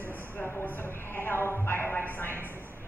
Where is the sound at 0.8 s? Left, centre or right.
Left.